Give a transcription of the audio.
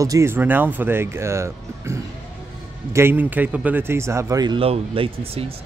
LG is renowned for their gaming capabilities. They have very low latencies.